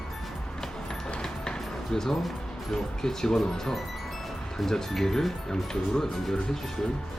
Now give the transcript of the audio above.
그래서 이렇게 집어넣어서 단자 두 개를 양쪽으로 연결을 해주시면.